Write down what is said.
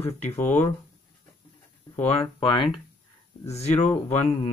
254.019।